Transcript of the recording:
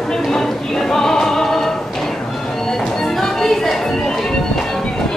Tsimanti, tsimanti.